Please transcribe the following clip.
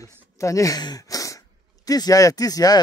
ད་ནི། ཏིས་ཡ་ཡ་ཏིས་ཡ་ཡ།